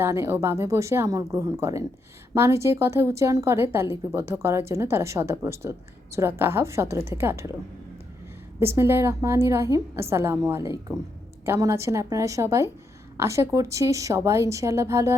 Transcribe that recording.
ডানে ও বামে বসে আমল গ্রহণ করেন। মানুষ যে কথা উচ্চারণ করে তা লিপিবদ্ধ করার জন্য তারা সদা প্রস্তুত। সূরা কাহাফ 17 থেকে 18। বিসমিল্লাহির রহমানির রহিম। আসসালামু আলাইকুম। কেমন আছেন আপনারা সবাই? আশা করছি সবাই ইনশাআল্লাহ ভালো।